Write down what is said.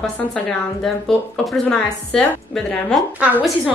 Abbastanza grande. Ho preso una S, vedremo. Ah, questi sono